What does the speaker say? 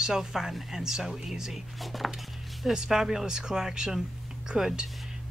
So fun and so easy. This fabulous collection could